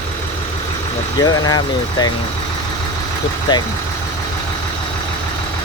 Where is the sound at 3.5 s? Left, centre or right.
Centre.